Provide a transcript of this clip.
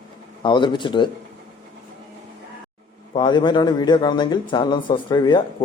അവതരിപ്പിച്ചിട്ട്. അപ്പോൾ ആദ്യമായിട്ടാണ് വീഡിയോ കാണുന്നതെങ്കിൽ ചാനൽ സബ്സ്ക്രൈബ് ചെയ്യുക.